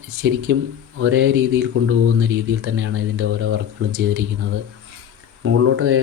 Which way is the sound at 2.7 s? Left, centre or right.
Right.